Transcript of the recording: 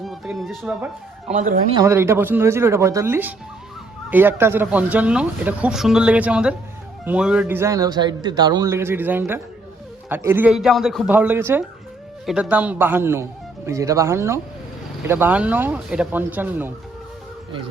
প্রত্যেকের নিজস্ব ব্যাপার। আমাদের হয়নি, আমাদের এইটা পছন্দ হয়েছিল, এটা 45। এই একটা আছে, এটা 55। এটা খুব সুন্দর লেগেছে আমাদের, ময়ূরের ডিজাইন সাইড দিয়ে দারুণ লেগেছে ডিজাইনটা। আর এদিকে এইটা আমাদের খুব ভালো লেগেছে, এটার দাম 52। এই যে এটা 52, এটা 52, এটা 55। এই যে।